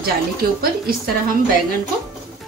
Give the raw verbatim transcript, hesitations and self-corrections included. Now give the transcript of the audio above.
जाली के ऊपर इस तरह हम बैंगन को।